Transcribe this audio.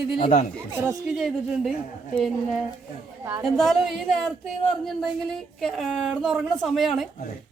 അതാണ്. റെസ്ക്യൂ ചെയ്തിട്ടുണ്ട്. പിന്നെ എന്തായാലും ഈ നേരത്തെ എന്ന് പറഞ്ഞിട്ടുണ്ടെങ്കിൽ കിടന്നുറങ്ങുന്ന സമയമാണ്.